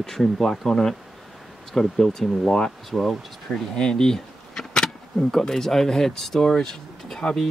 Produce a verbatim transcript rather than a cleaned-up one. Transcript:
Trim black on it. It's got a built-in light as well, which is pretty handy. We've got these overhead storage cubbies.